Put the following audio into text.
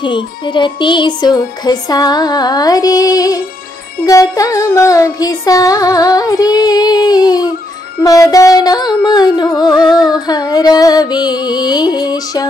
रति सुख सारे गतमभिसारे मदन मनोहर वेश।